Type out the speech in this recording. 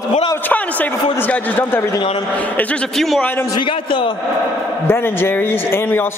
What I was trying to say before this guy just dumped everything on him is there's a few more items. We got the Ben and Jerry's, and we also